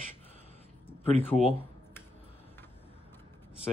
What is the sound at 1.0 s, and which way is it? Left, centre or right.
Speech, left.